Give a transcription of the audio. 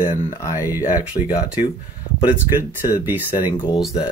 Than I actually got to. But it's good to be setting goals that